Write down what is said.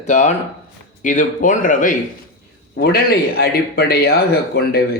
தான் இது போன்றவை உடலை அடிப்படையாக கொண்டவை.